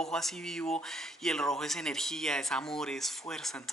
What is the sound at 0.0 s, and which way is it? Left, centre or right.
Speech, centre.